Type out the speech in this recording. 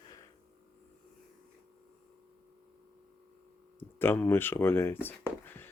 Там миша валяється.